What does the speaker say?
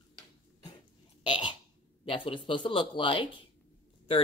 That's what it's supposed to look like.